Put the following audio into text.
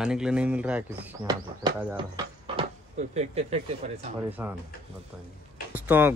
खाने के लिए नहीं मिल रहा है किसी, यहाँ पे फेंका जा रहा है, कोई फेंकते फेंकते परेशान परेशान बताइए। दोस्तों।